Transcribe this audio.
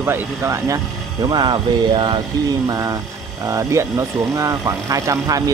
Vậy thì các bạn nhé, nếu mà về khi mà điện nó xuống khoảng 220.